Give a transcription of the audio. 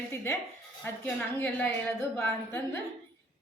ಹೇಳ್ತಿದ್ದೆ. ಅದಕ್ಕೆ ಅವ್ನು ಹಂಗೆಲ್ಲ ಹೇಳೋದು ಬಾ ಅಂತಂದು.